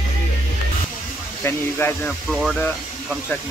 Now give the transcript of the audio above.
If any of you guys are in Florida, come check me.